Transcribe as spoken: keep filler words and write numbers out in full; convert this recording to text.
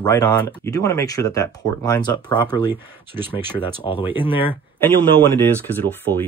Right on. You do wanna make sure that that port lines up properly, so just make sure that's all the way in there. And you'll know when it is because it'll fully